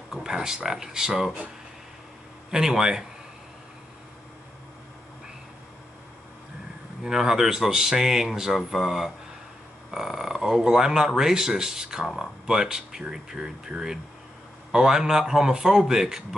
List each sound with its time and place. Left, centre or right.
0.1 s speech: centre
2.5 s speech: centre
7.0 s speech: centre